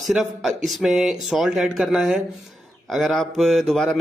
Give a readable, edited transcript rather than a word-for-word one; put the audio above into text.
सिर्फ इसमें salt add करना है। अगर आप दोबारा।